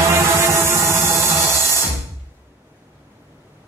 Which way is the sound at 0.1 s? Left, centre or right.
Right.